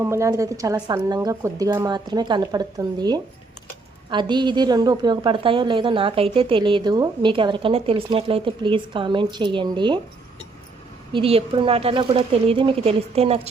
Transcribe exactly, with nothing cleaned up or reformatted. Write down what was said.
కొమ్ము లాంటిది అయితే చాలా సన్నంగా కొద్దిగా మాత్రమే కనపడుతుంది. అది ఇది రెండు ఉపయోగపడతాయో లేదో నాకైతే తెలియదు. మీకు ఎవరికైనా తెలిసినట్లయితే ప్లీజ్ కామెంట్ చేయండి. ఇది ఎప్పుడు నాటాలో కూడా తెలియదు. మీకు తెలిస్తే నాకు.